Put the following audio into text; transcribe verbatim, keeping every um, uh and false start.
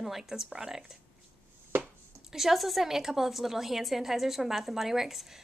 Like this product. She also sent me a couple of little hand sanitizers from Bath and Body Works.